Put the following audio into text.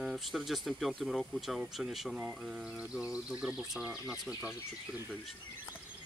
W 1945 roku ciało przeniesiono do grobowca na cmentarzu, przy którym byliśmy.